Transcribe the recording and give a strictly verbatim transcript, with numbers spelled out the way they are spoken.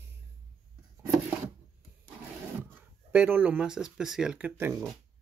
Pero lo más especial que tengo.